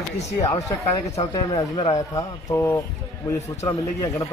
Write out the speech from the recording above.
किसी आवश्यक कार्य के चलते मैं अजमेर आया था, तो मुझे सूचना मिली कि गणपति।